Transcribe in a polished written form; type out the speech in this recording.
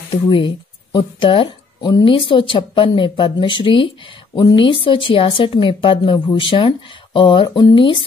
हुए? उत्तर, 1956 में पद्मश्री, 1966 में पद्म भूषण और 19।